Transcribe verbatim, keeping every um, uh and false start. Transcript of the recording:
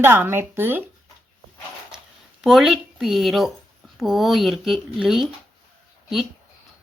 அமைப்பு பொலிட் பீரோ. போ இருக்கு, லி இட்.